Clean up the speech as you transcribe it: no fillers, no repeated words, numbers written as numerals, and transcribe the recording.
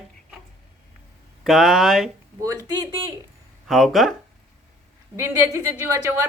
काय? बोलती ती. हाव का? बिंद्याची जीवाच्या वर.